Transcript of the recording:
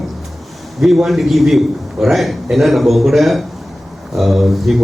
We want to give you, alright? ஏன்னா நம்ம உங்க கூட.